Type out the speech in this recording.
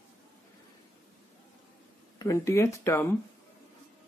20th term.